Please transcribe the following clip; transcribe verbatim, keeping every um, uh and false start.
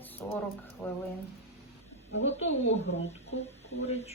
сорок хвилин. Готову грудку курячу.